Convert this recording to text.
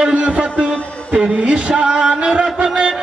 उल्फत तेरी शान रब ने।